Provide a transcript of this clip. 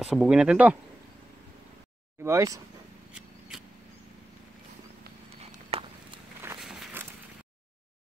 Pasabugin natin to. Okay, boys.